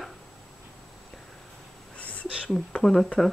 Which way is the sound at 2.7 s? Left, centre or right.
Centre.